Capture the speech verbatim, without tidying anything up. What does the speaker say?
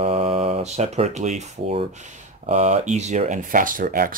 uh, separately for uh, easier and faster access.